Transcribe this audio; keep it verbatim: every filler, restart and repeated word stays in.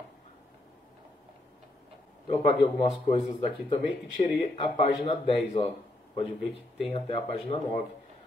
Eu apaguei algumas coisas daqui também e tirei a página dez, ó. Pode ver que tem até a página nove.